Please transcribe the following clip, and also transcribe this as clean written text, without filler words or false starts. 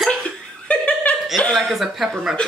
It looks like it's a pepper.